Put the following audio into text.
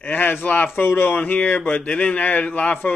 It has live photo on here, but they didn't add live photo.